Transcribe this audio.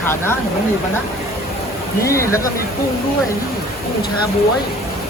ขานะเดี๋ยวมันหนีบมานะ นี่แล้วก็มีกุ้งด้วยนี่กุ้งแชบ๊วย